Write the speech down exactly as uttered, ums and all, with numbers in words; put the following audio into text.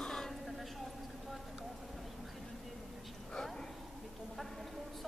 T'as de la chance parce que toi, tu as commencé à travailler pré deux T, donc la chaîne un, mais ton bras de contrôle sort.